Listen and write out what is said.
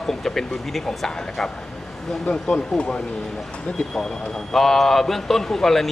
คงจะเป็นดุลพินิจของศาลนะครับ เบื้องต้นคู่กรณีเนี่ยได้ติดต่อมาทาง เบื้องต้นคู่กรณี